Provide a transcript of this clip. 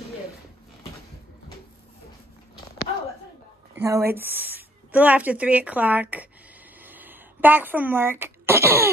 No, it's a little after 3 o'clock. Back from work.